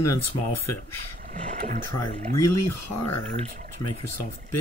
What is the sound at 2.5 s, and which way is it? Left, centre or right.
Speech, left.